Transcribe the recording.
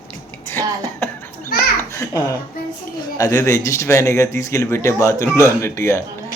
చాలా. అదేదో అడ్జస్ట్ ఫ్యానేగా తీసుకెళ్ళి పెట్టే బాత్రూంలో అన్నట్టుగా.